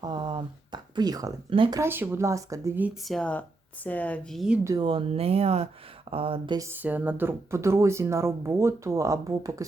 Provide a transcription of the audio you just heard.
Так, поїхали. Найкраще, будь ласка, дивіться це відео не десь по дорозі на роботу або поки.